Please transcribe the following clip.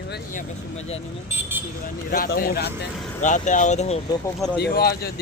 અહીંયા કશું મજા નહીં શીરવાની. રાતે રાતે. રાતે આવે તો ડોકો ફરવા. દીવો આવજો.